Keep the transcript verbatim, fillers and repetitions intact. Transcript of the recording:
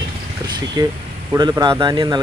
കൃഷിക്ക് കൂടുതൽ പ്രാധാന്യം നൽകുക.